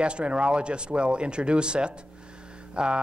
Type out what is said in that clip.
Gastroenterologist will introduce it.